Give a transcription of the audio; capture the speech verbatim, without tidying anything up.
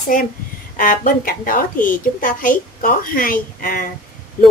Xem. À, bên cạnh đó thì chúng ta thấy có hai à, luồng.